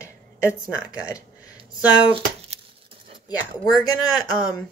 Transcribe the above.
It's not good. So, yeah, we're gonna